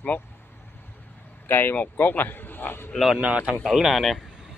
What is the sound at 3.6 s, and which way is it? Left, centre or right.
Speech, centre.